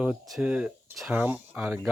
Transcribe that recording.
হচ্ছে ছাম আর।